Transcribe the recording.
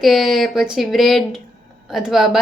કે પછી બ્રેડ અથવા.